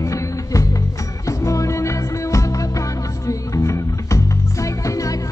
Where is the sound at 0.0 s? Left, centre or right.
Left.